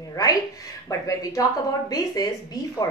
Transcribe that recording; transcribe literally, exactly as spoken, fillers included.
Right? But when we talk about bases, B for